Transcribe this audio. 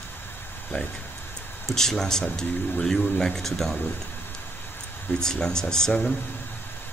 Like, which Landsat will you like to download? It's Landsat 7.